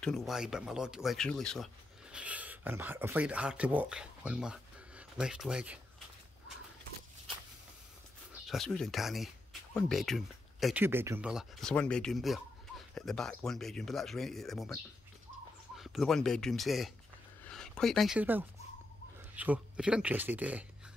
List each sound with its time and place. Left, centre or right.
0.0 s speech: centre
8.5 s speech: centre